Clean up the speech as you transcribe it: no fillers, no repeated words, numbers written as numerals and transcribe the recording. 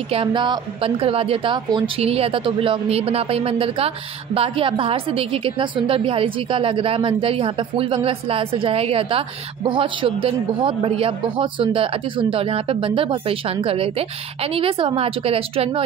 Camera बंद करवा दिया था, फ़ोन छीन लिया था, तो व्लॉग नहीं बना पाई मंदिर का। बाकी आप बाहर से देखिए कितना सुंदर बिहारी जी का लग रहा है मंदिर। यहाँ पे फूल वगैरह सजाया गया था। बहुत शुभ दिन, बहुत बढ़िया, बहुत सुंदर, अति सुंदर। यहाँ पे बंदर बहुत परेशान कर रहे थे। एनीवेज, अब हम आ चुके हैं रेस्टोरेंट में।